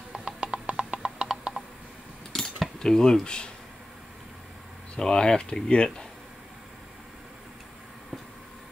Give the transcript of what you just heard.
Too loose. So I have to get